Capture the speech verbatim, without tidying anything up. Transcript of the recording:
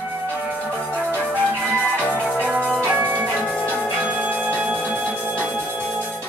(no speech)